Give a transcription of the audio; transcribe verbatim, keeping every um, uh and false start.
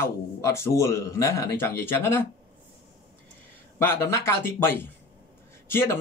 អត់ស្រួលណាអានេះចង់និយាយចឹងណា។ បាទដំណាក់កាលទីបីជាដំ